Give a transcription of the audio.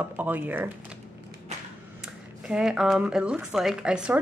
Up all year. Okay, it looks like I sort